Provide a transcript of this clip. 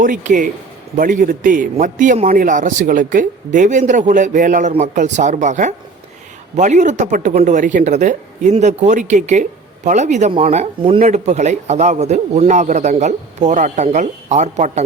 கோரிக்கை வலியுறுத்தி மத்திய மாநில அரசுகளுக்கு தேவேந்திரகுல வேளாளர் மக்கள் சார்பாக வலியுறுத்தப்பட்டு கொண்டு வருகின்றது. இந்த கோரிக்கைக்கு பலவிதமான முன்னெடுப்புகளை, அதாவது உண்ணாவிரதங்கள், போராட்டங்கள், ஆர்ப்பாட்டங்கள்.